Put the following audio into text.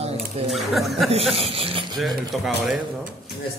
El tocadores, ¿no?